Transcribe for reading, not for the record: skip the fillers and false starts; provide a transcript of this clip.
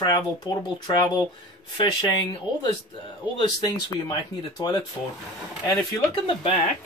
Travel, portable travel, fishing, all those things where you might need a toilet for. And if you look in the back,